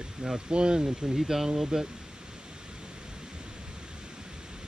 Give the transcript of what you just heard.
Now it's boiling. I'm gonna turn the heat down a little bit.